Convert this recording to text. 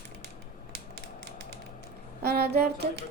Lan hadi artık.